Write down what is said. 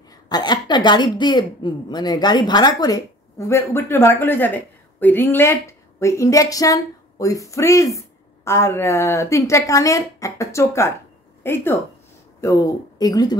আর একটা গাড়ি দিয়ে, মানে গাড়ি ভাড়া করে উবের টুবের ভাড়া করলে হয়ে যাবে। ওই রিংলেট, ওই ইন্ডাকশান, ওই ফ্রিজ, আর তিনটা কানের, একটা চোকার, এই তো। তো এগুলি তুমি।